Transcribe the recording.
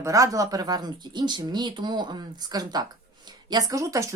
Би радила перевернуті, іншим ні. Тому, скажімо так, я скажу те, що